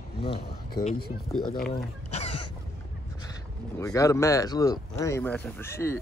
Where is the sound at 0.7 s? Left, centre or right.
Left.